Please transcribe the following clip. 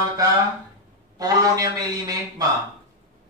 આવતા પોલોનિયમ એલિમેન્ટમાં.